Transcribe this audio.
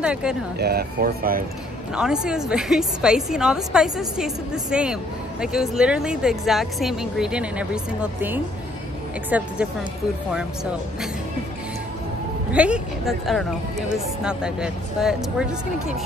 That good, huh? Yeah, 4 or 5. And honestly, it was very spicy, and all the spices tasted the same. Like, it was literally the exact same ingredient in every single thing, except a different food form. So, right? That's, I don't know. It was not that good. But we're just gonna keep